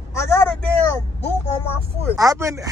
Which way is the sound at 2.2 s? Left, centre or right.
Centre.